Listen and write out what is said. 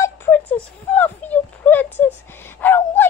Like Princess Fluffy, you princess. I don't like.